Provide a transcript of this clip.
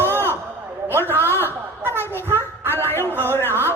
มนทา อะไรเพคะ อะไรของเธอเนี่ยฮะ